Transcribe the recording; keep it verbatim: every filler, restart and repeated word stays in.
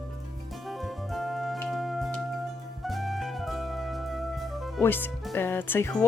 Ось е, цей хвостик.